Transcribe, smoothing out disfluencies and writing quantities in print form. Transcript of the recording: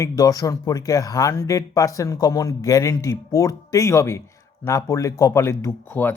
দর্শন পরীক্ষায় 100% common guarantee, পড়তেই হবে, না পড়লে কপালে দুঃখ আছে।